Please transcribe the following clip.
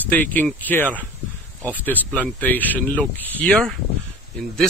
Taking care of this plantation. Look here in this.